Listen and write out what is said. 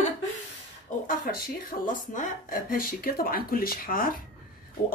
واخر شيء خلصنا بهالشكل، طبعا كلش حار.